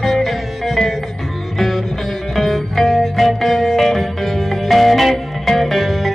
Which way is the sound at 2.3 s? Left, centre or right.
Centre.